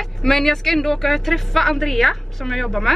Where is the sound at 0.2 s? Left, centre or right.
Centre.